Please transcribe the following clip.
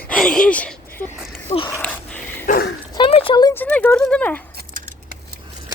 Arkadaşlar. Oh. Sen de challenge'ını gördün değil mi?